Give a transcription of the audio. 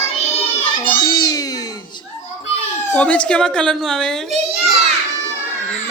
કોબીજ. કોબીજ કેવા કલરનું આવે? લીલા.